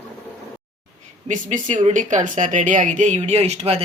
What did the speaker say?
ಬಿಸಿ ಬಿಸಿ ಹುರುಳಿಕಾಳು ಸಾರು ರೆಡಿಯಾಗಿದೆ. ಈ ವಿಡಿಯೋ ಇಷ್ಟವಾದ.